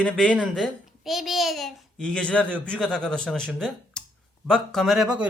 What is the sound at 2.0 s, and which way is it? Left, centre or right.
Speech, centre.